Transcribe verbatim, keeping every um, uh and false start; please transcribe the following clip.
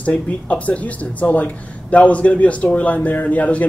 State beat upset Houston. So like that was going to be a storyline there, and yeah, there's going to